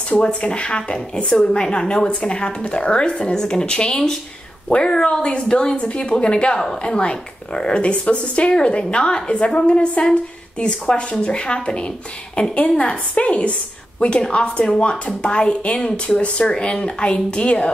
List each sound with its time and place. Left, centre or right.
0.4 s a woman's voice: left